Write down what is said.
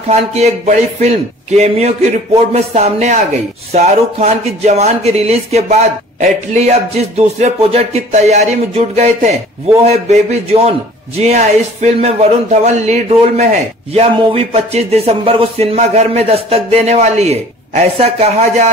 खान की एक बड़ी फिल्म केमियो की रिपोर्ट में सामने आ गई। शाहरुख खान की जवान की रिलीज के बाद एटली अब जिस दूसरे प्रोजेक्ट की तैयारी में जुट गए थे वो है बेबी जॉन। जी हाँ, इस फिल्म में वरुण धवन लीड रोल में है। यह मूवी 25 दिसंबर को सिनेमा घर में दस्तक देने वाली है। ऐसा कहा जा।